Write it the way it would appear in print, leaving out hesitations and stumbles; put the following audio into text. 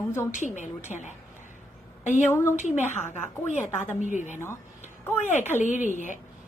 ဦးဆုံးထိမယ်လို့ထင်လဲ။အရင်ဦးဆုံးထိမဲ့ဟာကကိုယ့်ရဲ့သားသမီးတွေပဲနော်။ကိုယ့်ရဲ့ကလေးတွေရဲ့။